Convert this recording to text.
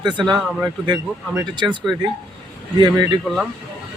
না, আমরা একটু দেখবো। আমি এটা চেঞ্জ করে দিই, দিয়ে আমি রেডি করলাম।